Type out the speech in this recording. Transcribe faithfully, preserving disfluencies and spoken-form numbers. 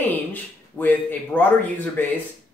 With a broader user base.